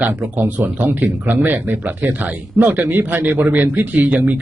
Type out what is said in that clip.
การปกครองส่วนท้องถิ่นครั้งแรกในประเทศไทย นอกจากนี้ภายในบริเวณพิธียังมี